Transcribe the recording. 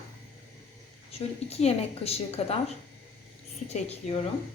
Şöyle 2 yemek kaşığı kadar süt ekliyorum.